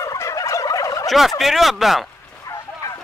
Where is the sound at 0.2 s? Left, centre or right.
Left.